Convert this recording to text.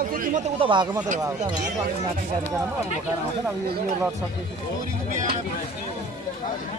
त्यति मात्रै उता भएको मात्रै हो, उता भएको नाच्ने कार्यक्रम अब भोकाएर आउँछन्। अब यो लट सकिएपछि।